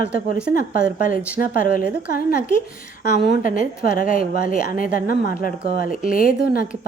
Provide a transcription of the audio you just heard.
వాళ్ళతో పోలిస్తే నాకు 10 రూపాయలు ఇచ్చినా పర్వాలేదు, కానీ నాకు అమౌంట్ అనేది త్వరగా ఇవ్వాలి అనేదన్నా మాట్లాడుకోవాలి. లేదు నాకు.